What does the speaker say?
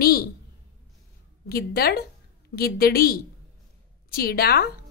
गिद्दड़ गिद्दड़ी, चीड़ा।